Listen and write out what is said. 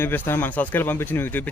చూపిస్తాను. మన సబ్స్క్రైబ్ పంపించి మీకు.